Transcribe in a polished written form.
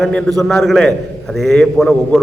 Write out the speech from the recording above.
என்று சொன்னார்களே, அதே போல ஒவ்வொரு